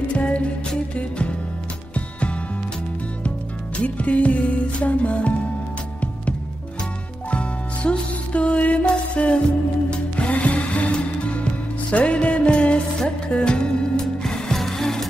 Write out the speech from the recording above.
Terk edip gittiği zaman sus duymasın, söyleme sakın.